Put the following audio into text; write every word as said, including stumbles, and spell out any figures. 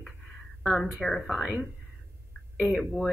Um, terrifying. It would.